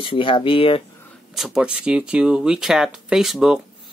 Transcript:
We have here, it supports QQ, WeChat, Facebook.